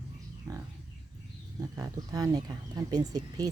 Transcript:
นะคะ ทุกท่านเลยค่ะ ท่านเป็นศิษย์พี่